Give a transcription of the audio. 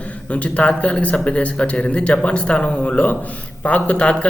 నుంచి తాత్కాలిక సభ్యదేశంగా చేరింది. జపాన్ స్థానంలో పాక్ తాత్కాలిక.